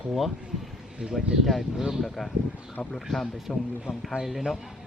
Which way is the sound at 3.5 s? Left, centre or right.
Left.